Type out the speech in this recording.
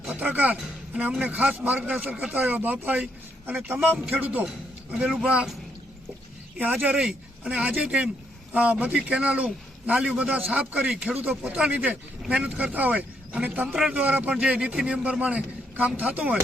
પત્રકાર અને અમને ખાસ માર્ગદર્શન કરતા એવા બાપાઈ અને તમામ ખેડૂતો વેલુભા એ હાજર રહી અને આજે તેમ બધી કેનાલો, નાલીઓ બધા સાફ કરી ખેડૂતો પોતાની રીતે મહેનત કરતા હોય અને તંત્ર દ્વારા પણ જે નીતિ નિયમ પ્રમાણે કામ થતું હોય.